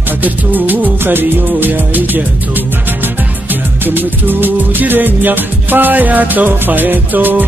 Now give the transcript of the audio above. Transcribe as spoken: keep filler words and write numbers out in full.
Agartuu qariyoo yaa ijatoo, yaa gammachuu jireenya faayatoo faayatoo.